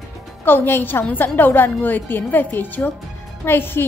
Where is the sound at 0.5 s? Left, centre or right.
Left.